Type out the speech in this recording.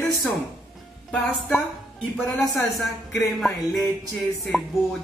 Son pasta y para la salsa crema de leche, cebolla.